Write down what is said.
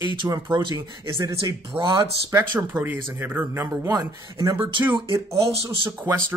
A2M protein is that it's a broad spectrum protease inhibitor, number one. And number two, it also sequesters